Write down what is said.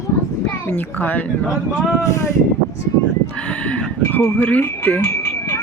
Унікального. Говорити.